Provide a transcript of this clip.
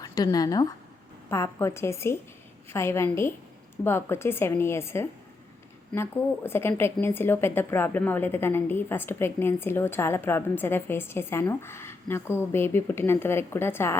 అనుకుంటున్నాను. పాపకు వచ్చేసి 5 అండి, బాబుకి వచ్చి 7 ఇయర్స్. నాకు సెకండ్ ప్రెగ్నెన్సీలో పెద్ద ప్రాబ్లం అవ్వలేదు కానండి, ఫస్ట్ ప్రెగ్నెన్సీలో చాలా ప్రాబ్లమ్స్ అయితే ఫేస్ చేశాను. నాకు బేబీ పుట్టినంత వరకు కూడా చాలా.